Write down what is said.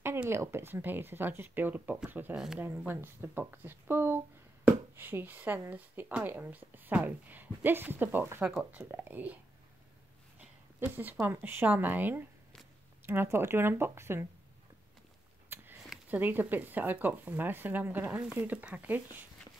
Any little bits and pieces, I just build a box with her, and then once the box is full, she sends the items. So this is the box I got today. This is from Charmain, and I thought I'd do an unboxing. So these are bits that I got from her. So I'm going to undo the package.